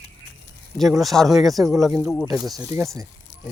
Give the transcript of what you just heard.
যেগুলো সার হয়ে গেছে ওগুলো কিন্তু উঠাইতেছে, ঠিক আছে।